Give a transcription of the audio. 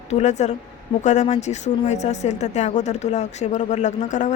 तुला जर मुकादमांची सून व्हायचं असेल तर त्या अगोदर तुला अक्षयबरोबर लग्न करावं.